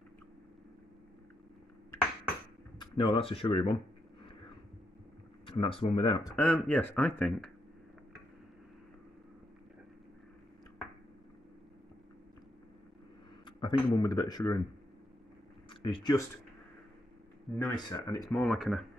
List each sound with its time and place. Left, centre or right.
2.8 s speech: centre
5.5 s speech: centre
6.3 s speech: centre
13.5 s speech: centre
15.8 s speech: centre
17.6 s speech: centre
18.4 s speech: centre